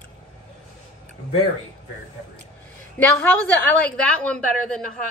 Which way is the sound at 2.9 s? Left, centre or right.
Centre.